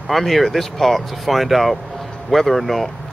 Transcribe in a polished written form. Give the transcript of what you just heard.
I'm here at this park to find out whether or not